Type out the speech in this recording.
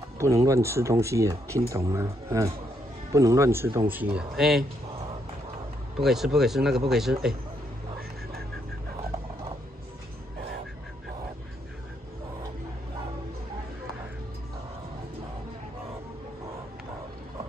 不能乱吃东西啊，听懂吗？嗯，不能乱吃东西啊！哎，不可以吃，不可以吃，那个不可以吃，哎。